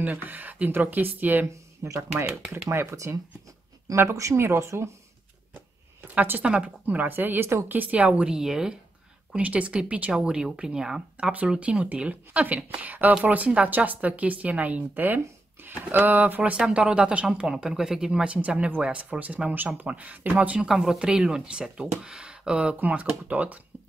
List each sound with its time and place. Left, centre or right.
0.0 s a woman's voice: right
2.7 s speech: right
3.9 s speech: right
6.4 s a woman's voice: right
7.7 s speech: right
8.3 s speech: centre
9.4 s speech: right
11.3 s a woman's voice: right
16.5 s speech: centre
17.5 s speech: centre
18.2 s speech: right
20.6 s speech: centre
22.8 s a woman's voice: right